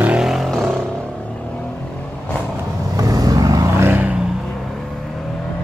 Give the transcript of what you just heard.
(no speech)